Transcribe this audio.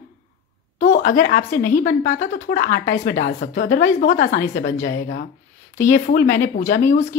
तो अगर आपसे नहीं बन पाता तो थोड़ा आटा इसमें डाल सकते हो, अदरवाइज बहुत आसानी से बन जाएगा। तो ये फूल मैंने पूजा में यूज़ किया।